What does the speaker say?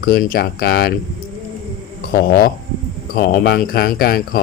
ขึ้นจากการ ขอบางครั้งการขอ